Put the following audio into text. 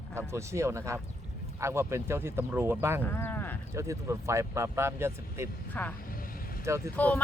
ทางโซเชียลนะครับ อ้างว่าเป็นเจ้าที่ตำรวจบ้าง เจ้าที่ตำรวจฝ่ายปราบปรามยาเสพติด ค่ะ เจ้าที่ โทร ตำรวจ